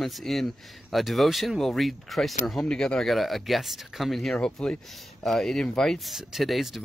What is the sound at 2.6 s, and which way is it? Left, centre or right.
Speech, centre.